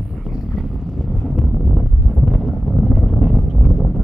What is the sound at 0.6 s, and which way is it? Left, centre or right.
Wind noise, centre.